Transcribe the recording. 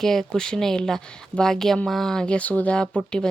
ಖುಷಿನೇ ಇಲ್ಲ. ಭಾಗ್ಯಮ್ಮ ಹಾಗೆ ಸುಧಾ, ಪುಟ್ಟಿ.